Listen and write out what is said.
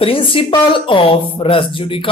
Principle of res.